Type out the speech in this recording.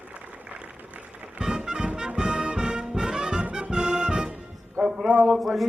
Капралу поліції.